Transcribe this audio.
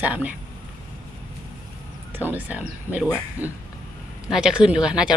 3เนี่ย2หรือ3ไม่รู้อะ น่าจะขึ้นอยู่ค่ะน่าจะ